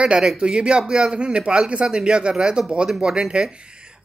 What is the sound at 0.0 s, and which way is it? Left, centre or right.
Speech, centre.